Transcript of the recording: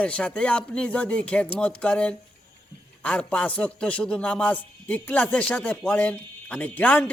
সাথে আপনি যদি খেদমত করেন আর পাঁচ ওয়াক্ত শুধু নামাজ ইখলাসের সাথে পড়েন, আমি গ্যারান্টি।